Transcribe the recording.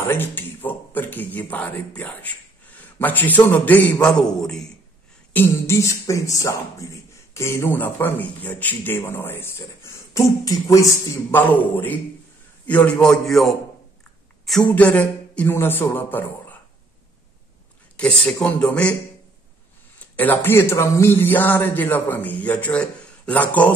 Il tifo perché gli pare e piace. Ma ci sono dei valori indispensabili che in una famiglia ci devono essere. Tutti questi valori io li voglio chiudere in una sola parola, che secondo me è la pietra miliare della famiglia, cioè la cosa.